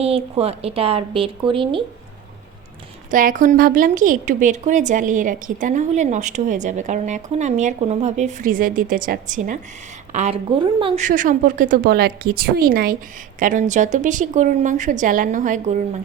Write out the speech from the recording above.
এটা আর বের করিনি। তো এখন ভাবলাম কি একটু বের করে জ্বালিয়ে রাখি, তা না হলে নষ্ট হয়ে যাবে, কারণ এখন আমি আর কোনোভাবে ফ্রিজে দিতে চাচ্ছি না। আর গরুর মাংস সম্পর্কে তো বলার কিছুই নাই, কারণ যত বেশি গরুর মাংস জ্বালানো হয় গরুর মাংস।